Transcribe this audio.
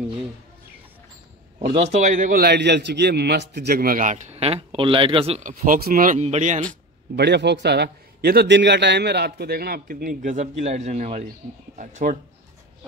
और दोस्तों भाई देखो लाइट जल चुकी है, मस्त जगमगाहट है। और लाइट का फोक्स बढ़िया है ना, बढ़िया फोक्स आ रहा। ये तो दिन का टाइम है, रात को देखना आप कितनी गजब की लाइट जलने वाली है। छोड़।